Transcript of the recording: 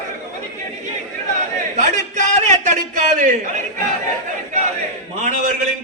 தடுக்காதே, தடுக்காதே. மாணவர்களின்.